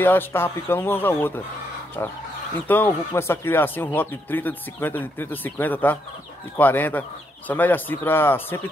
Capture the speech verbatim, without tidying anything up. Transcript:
Elas estavam picando umas a outra, tá? Então eu vou começar a criar assim um lote de trinta, de cinquenta, de trinta, cinquenta, tá? De quarenta. Essa média assim pra sempre.